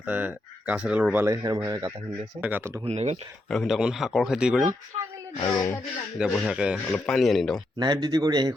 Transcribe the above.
গাছ এডাল ৰুব লাগে, সেইকাৰণে বঢ়িয়াকৈ গাঁতা খান্দি আছে। গাঁতাটো খুন্দি গ'ল আৰু সেইখিনি অকণমান শাকৰ খেতি কৰিম আৰু এতিয়া বঢ়িয়াকৈ অলপ পানী আনি দিওঁ। নাইট ডিউটি কৰি আহি।